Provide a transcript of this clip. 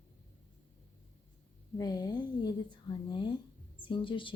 Ve 7 tane zincir.